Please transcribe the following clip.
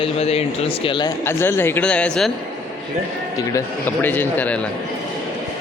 कॉलेजमध्ये एंट्रन्स केलाय. आज चल, इकडे जायचं, चल तिकडं कपडे चेंज करायला.